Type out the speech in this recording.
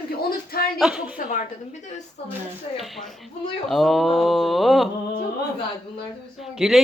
Çünkü onu terliği çok sever dedim. Bir de üst alır şey yapar. Bunu yoksa bunu alacak. Oo. Çok güzel bunlar. Hoşuma gitti. Güle.